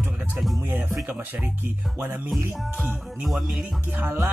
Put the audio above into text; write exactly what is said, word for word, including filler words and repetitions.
Kutoka katika Jumuiya ya Afrika Mashariki wanamiliki, ni wamiliki halali.